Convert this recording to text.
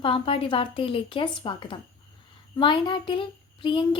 പാമ്പാടി വാർത്തയിലേക്ക് സ്വാഗതം. വയനാട്ടിൽ പ്രിയങ്ക.